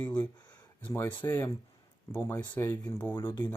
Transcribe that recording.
З Мойсеєм, бо Мойсей, він був людина.